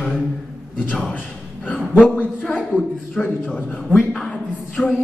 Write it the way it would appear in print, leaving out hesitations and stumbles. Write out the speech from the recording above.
The church. When we try to destroy the church, we are destroying.